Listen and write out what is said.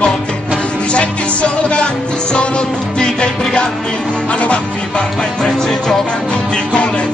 I senti sono tanti, sono tutti dei briganti, hanno baffi, barba e trezze, giocano tutti con le.